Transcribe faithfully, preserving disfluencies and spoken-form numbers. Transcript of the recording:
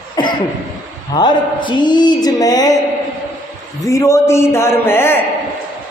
हर चीज में विरोधी धर्म है।